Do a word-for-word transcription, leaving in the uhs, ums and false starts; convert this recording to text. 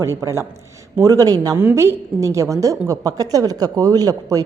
வழிபடலாம். முருகனை நம்பி நீங்கள் வந்து உங்கள் பக்கத்தில் இருக்க கோவிலில் போய்.